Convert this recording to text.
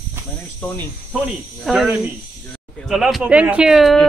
My name is Tony. Tony. Jeremy. Salamat po. Thank you.